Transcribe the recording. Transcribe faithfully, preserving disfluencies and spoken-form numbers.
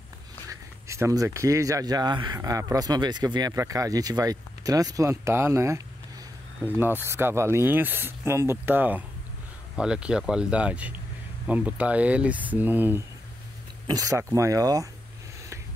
Estamos aqui, já já, a próxima vez que eu vier pra cá, a gente vai transplantar, né, os nossos cavalinhos. Vamos botar, ó, olha aqui a qualidade. Vamos botar eles num um saco maior.